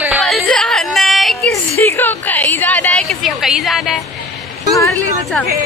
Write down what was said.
जाना है, किसी को कहीं जाना है, किसी को कहीं जाना है। हमारे लिए बचा।